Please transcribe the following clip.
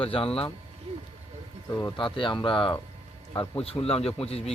জানলাম তো তাতে আমরা আর শুনলাম যে 25 বিঘা।